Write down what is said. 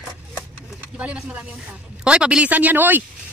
Di bale, mas marami yung sa akin. Hoy, pabilisan yan, hoy.